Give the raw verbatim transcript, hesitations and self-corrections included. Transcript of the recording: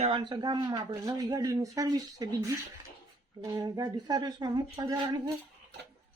જવાનું છે ગામમાં, આપણે નવી ગાડીની સર્વિસ છે બીજી, એટલે ગાડી સર્વિસમાં મૂકવા જવાની છે.